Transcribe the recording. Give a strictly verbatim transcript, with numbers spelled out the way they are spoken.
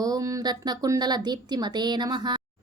ఓం రత్నకుండల దీప్తిమతే నమః.